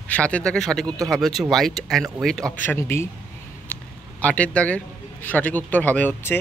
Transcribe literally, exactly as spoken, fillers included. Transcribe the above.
সাতের দাগের সঠিক উত্তর হবে হচ্ছে white and wet, option B. আটের দাগের সঠিক উত্তর হবে হচ্ছে।